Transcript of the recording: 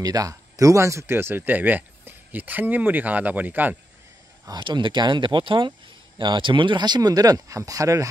더 완숙되었을 때 왜? 이 탄닌물이 강하다 보니까 좀 늦게 하는데 보통 전문적으로 하신 분들은 한 8월.